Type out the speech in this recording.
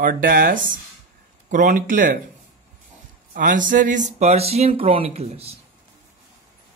Or dash chronicler. Answer is Persian chroniclers.